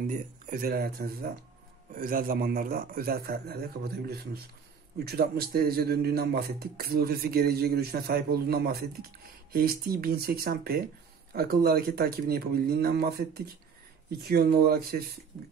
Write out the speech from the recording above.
Kendi özel hayatınızda, özel zamanlarda, özel saatlerde kapatabiliyorsunuz. 360 derece döndüğünden bahsettik. Kızılötesi gece görüşüne sahip olduğundan bahsettik. HD 1080p akıllı hareket takibini yapabildiğinden bahsettik. İki yönlü olarak ses.